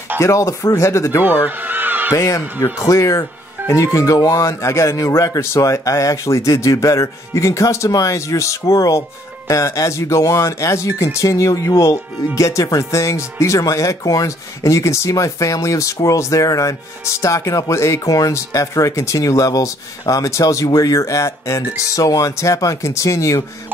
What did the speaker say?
Get all the fruit, head to the door. Bam, you're clear, and you can go on. I got a new record, so I actually did do better. You can customize your squirrel as you go on. As you continue, you will get different things. These are my acorns, and you can see my family of squirrels there, and I'm stocking up with acorns after I continue levels. It tells you where you're at and so on. Tap on continue.